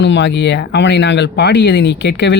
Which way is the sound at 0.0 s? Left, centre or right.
Left.